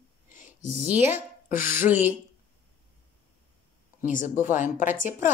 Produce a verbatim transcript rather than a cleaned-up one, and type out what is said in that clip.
Ежи. Не забываем про те правила.